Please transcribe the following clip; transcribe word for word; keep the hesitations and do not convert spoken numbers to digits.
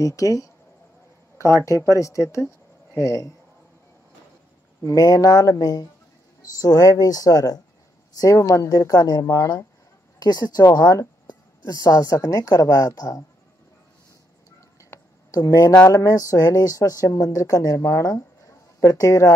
के कांठे पर स्थित है। मैनाल में सुहेलेश्वर शिव मंदिर का निर्माण किस चौहान शासक ने करवाया था? तो मैनाल में सुहेलेश्वर शिव मंदिर का निर्माण पृथ्वीराज।